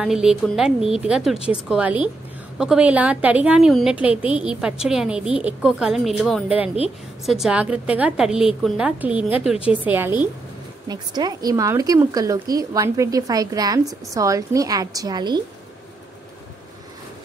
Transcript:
లేకుండా నీట్గా తుడిచేసుకోవాలి. ఒకవేళ తడిగాని ఉన్నట్లయితే ఈ పచ్చడి అనేది ఎక్కువ కాలం నిల్వ ఉండదండి. సో జాగ్రత్తగా తడి లేకుండా క్లీన్గా తుడిచేసేయాలి. నెక్స్ట్ ఈ మామిడికాయ ముక్కల్లోకి 125 గ్రామ్స్ సాల్ట్ని యాడ్ చేయాలి.